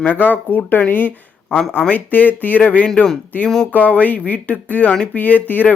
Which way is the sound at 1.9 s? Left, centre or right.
Left.